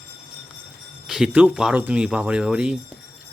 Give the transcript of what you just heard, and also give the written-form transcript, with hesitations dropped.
খেতেও পারো তুমি, বাবারে বাবারে।